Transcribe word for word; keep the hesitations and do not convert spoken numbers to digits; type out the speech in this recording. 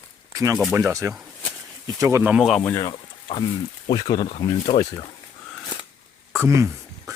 중요한 건 뭔지 아세요? 이쪽은 넘어가면 한 오십 킬로미터 정도 가면 저거 있어요. 금.